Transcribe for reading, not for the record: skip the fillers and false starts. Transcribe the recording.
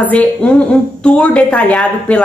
Fazer um tour detalhado pela